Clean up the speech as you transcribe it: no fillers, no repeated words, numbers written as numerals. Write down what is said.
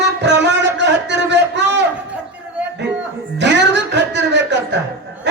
ಪ್ರಮಾಣಕ್ಕೆ ಹತ್ತಿರಬೇಕು, ದೀರ್ಘಕ್ಕೆ ಹತ್ತಿರ್ಬೇಕಂತ.